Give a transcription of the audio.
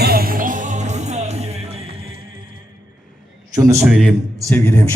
Şunu söyleyeyim sevgili hemşehrilerim.